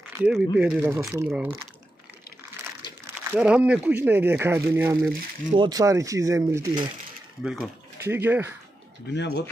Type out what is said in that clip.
ये भी पहली दफ़ा सुन रहा हूँ। यार हमने कुछ नहीं देखा है दुनिया में, बहुत सारी चीज़ें मिलती है। बिल्कुल ठीक है, दुनिया बहुत।